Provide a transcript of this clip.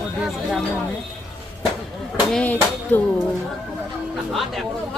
এই তো।